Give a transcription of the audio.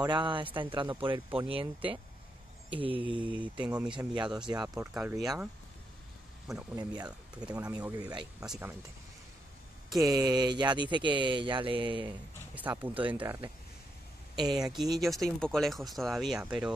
Ahora está entrando por el poniente y tengo mis enviados ya por Calvià. Bueno, un enviado, porque tengo un amigo que vive ahí, básicamente. Que ya dice que ya le está a punto de entrarle. Aquí yo estoy un poco lejos todavía, pero...